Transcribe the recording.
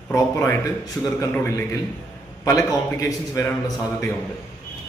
പ്രോപ്പറായിട്ട് sugar control ഇല്ലെങ്കിൽ പല കോംപ്ലിക്കേഷൻസ് വരാനുള്ള സാധ്യതയുണ്ട്.